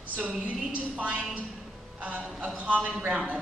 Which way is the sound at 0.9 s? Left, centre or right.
Right.